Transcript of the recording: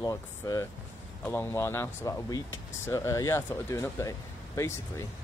Vlog for a long while now, it's about a week. So yeah, I thought I'd do an update. Basically,